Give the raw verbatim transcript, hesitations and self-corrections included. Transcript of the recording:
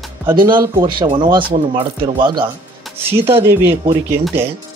ಹದಿನಾಲ್ಕು ವರ್ಷ ವನವಾಸವನ್ನು ಮಾಡುತ್ತಿರುವಾಗ ಸೀತಾದೇವಿಯ ಕೋರಿಕೆಯಂತೆ.